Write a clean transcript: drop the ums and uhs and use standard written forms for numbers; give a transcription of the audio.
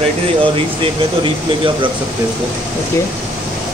और रीफ देख रहे हैं तो रीफ में भी आप रख सकते हैं इसको। ओके।